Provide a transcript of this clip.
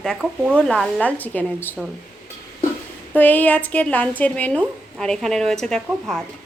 দেখো পুরো লাল লাল চিকেনের ঝোল। তো এই আজকের লাঞ্চের মেনু। আর এখানে রয়েছে দেখো ভাত।